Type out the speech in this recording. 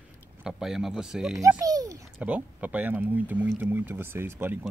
Papai ama vocês. Tá bom? Papai ama muito, muito, muito vocês. Podem